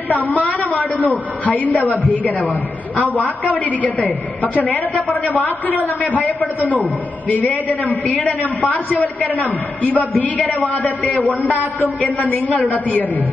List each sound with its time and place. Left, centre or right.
0.1 s a woman's voice: left
7.2 s a man's voice: left
12.5 s a man's voice: left